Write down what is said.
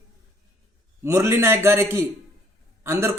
మురళీ నాయక్ గారికి అందరూ.